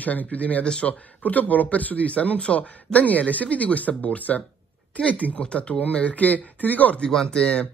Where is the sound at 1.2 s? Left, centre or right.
Left.